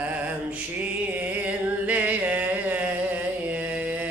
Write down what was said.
ܡܫܝܠܗ.